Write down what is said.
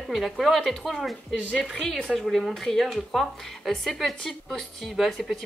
Mais la couleur était trop jolie. J'ai pris, ça je vous l'ai montré hier je crois, ces petites post-it, bah, ces petits